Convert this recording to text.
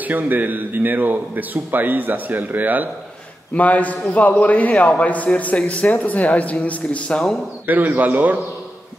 Del dinero de su país hacia el real. Mas o valor em real vai ser R$ 600 de inscrição. Pero el valor.